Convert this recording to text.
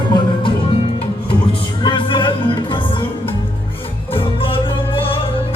Emanet ol. Uç güzel kızım. Dallarıma.